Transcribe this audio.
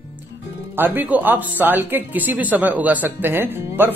अरबी को आप साल के किसी भी समय उगा सकते हैं, पर